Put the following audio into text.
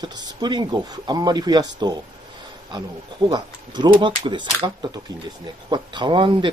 ちょっとスプリングをあんまり増やすと、ここがブローバックで下がった時にですね、ここがたわんで。